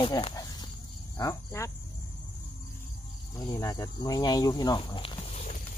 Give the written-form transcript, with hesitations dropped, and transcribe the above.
แท้ เอ้า หนัก หน่วยนี้น่าจะหน่วยใหญ่อยู่พี่น้อง